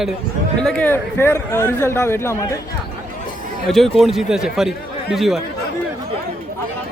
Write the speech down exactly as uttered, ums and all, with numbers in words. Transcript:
એટલે કે ફેર રિઝલ્ટ આવે એટલા માટે. જોઈ કોણ જીતે છે ફરી બીજી વાર.